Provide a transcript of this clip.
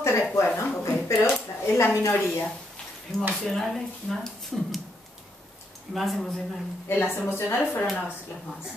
Tres, bueno, ok, pero es la minoría. Emocionales más. Más emocionales. En las emocionales fueron las más.